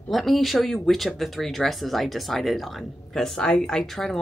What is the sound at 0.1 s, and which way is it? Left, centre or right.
Speech, centre.